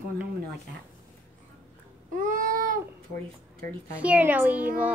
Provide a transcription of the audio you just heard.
Going home in like that. 40, 35 Hear no evil.